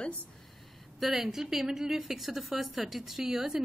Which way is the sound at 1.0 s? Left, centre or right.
Centre.